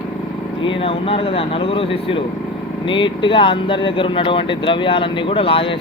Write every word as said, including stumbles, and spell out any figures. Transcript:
ఈయన ఉన్నారు కదా నలుగురు శిష్యులు, నీట్గా అందరి దగ్గర ఉన్నటువంటి ద్రవ్యాలన్నీ కూడా లాగేస్తారు.